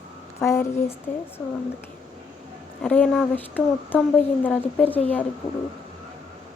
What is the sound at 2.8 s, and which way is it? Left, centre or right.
Speech, centre.